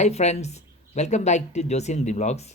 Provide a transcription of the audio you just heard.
Hi friends, welcome back to Josian Green Vlogs.